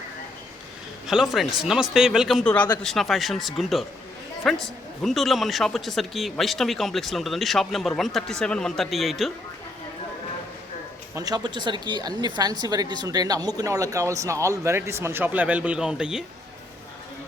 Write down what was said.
Hello friends, నమస్తే. Welcome to Radhakrishna Fashions, Guntur. Friends, గుంటూరులో మన షాప్ వచ్చేసరికి వైష్ణవి కాంప్లెక్స్లో ఉంటుందండి. Shop number 137, 138. మన షాప్ వచ్చేసరికి అన్ని ఫ్యాన్సీ వెరైటీస్ ఉంటాయండి. అమ్ముకునే వాళ్ళకి కావాల్సిన ఆల్ వెరైటీస్ మన షాప్లో అవైలబుల్గా ఉంటాయి.